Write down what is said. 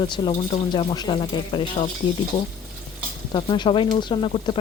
হচ্ছে লবণ টবণ যা মশলা লাগে একবারে সব দিয়ে দিব। তো আপনারা সবাই নুডলস রান্না করতে পারেন।